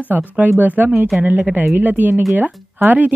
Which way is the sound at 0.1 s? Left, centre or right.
Right.